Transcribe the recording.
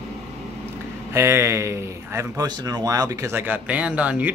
Hey, I haven't posted in a while because I got banned on